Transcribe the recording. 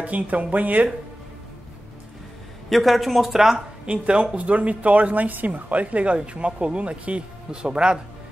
Aqui então o banheiro. E eu quero te mostrar então os dormitórios lá em cima. Olha que legal, gente, uma coluna aqui do sobrado.